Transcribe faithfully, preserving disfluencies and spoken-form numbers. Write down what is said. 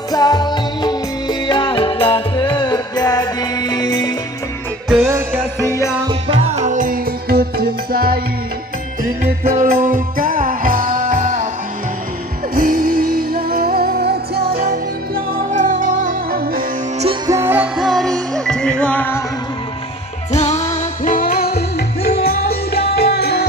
Sesali yang telah terjadi, kekasih yang paling ku cintai kini terluka hati. Bila tiada indah cinta dan kerinduan takkan terlalu dalam.